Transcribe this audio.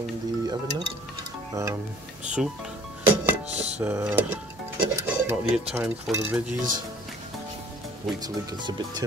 In the oven now. Soup. It's not yet time for the veggies. Wait till it gets a bit tender.